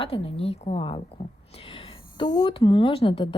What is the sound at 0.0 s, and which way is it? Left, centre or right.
A woman's voice, left.